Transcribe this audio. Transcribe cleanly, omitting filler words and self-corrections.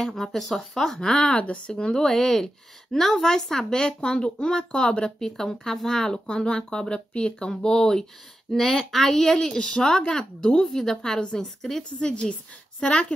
Uma pessoa formada, segundo ele, não vai saber quando uma cobra pica um cavalo, quando uma cobra pica um boi, né? Aí ele joga a dúvida para os inscritos e diz: será que